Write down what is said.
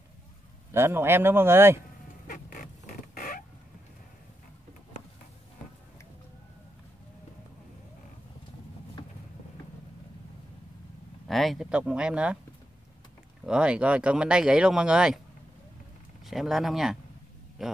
Lên một em nữa mọi người ơi. Đây, tiếp tục một em nữa. Rồi, rồi, cần bên đây gỉ luôn mọi người. Xem lên không nha.